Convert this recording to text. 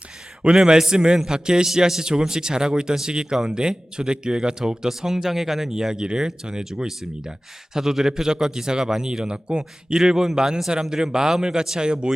오늘 말씀은 박해의 씨앗이 조금씩 자라고 있던 시기 가운데 초대교회가 더욱더 성장해가는 이야기를 전해주고 있습니다. 사도들의 표적과 기사가 많이 일어났고 이를 본 많은 사람들은 마음을 같이하여.